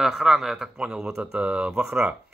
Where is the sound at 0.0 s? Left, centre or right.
Centre.